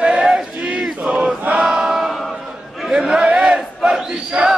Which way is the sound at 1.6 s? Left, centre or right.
Centre.